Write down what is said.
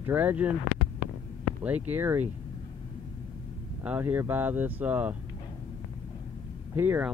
Dredging Lake Erie out here by this pier.